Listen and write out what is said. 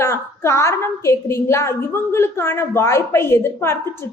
காரணம் கேக்குறீங்களா? இவங்களுக்கான வாய்ப்பை எதிர்பார்த்துட்டு.